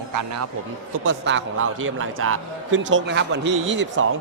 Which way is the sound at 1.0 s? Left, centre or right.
Right.